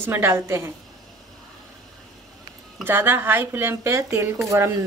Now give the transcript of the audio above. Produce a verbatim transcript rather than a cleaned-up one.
इसमें डालते हैं। ज़्यादा हाई फ्लेम पे तेल को गरम।